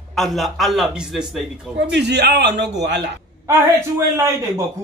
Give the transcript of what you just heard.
Ala ala biznɛs na yu de kam. Fɔ bizi, aw a nɔ go ala? A et we lay de bɔku.